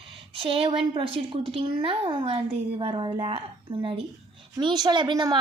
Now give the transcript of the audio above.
Save and proceed கொடுத்துட்டிங்கன்னா உங்கள் அந்த இது வரும். அதில் முன்னாடி மீஷோவில் எப்படி நம்ம.